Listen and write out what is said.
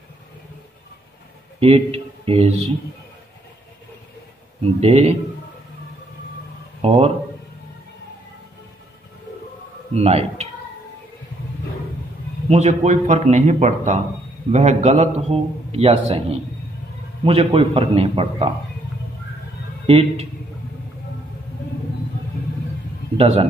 It is day or night. मुझे कोई फ़र्क नहीं पड़ता वह गलत हो या सही, मुझे कोई फ़र्क नहीं पड़ता। It doesn't.